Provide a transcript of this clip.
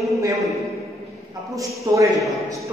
Memory, આપણું storage ભાગ.